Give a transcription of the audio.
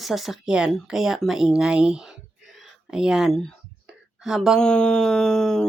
Sasakyan, kaya maingay. Ayan. Habang